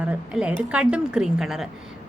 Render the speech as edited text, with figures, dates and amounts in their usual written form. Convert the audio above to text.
അല്ലേ, ഒരു കടും ക്രീം കളറ്.